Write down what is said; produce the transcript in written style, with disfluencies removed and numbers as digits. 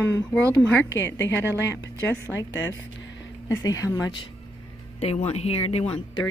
World Market, they had a lamp just like this. Let's see how much they want here. They want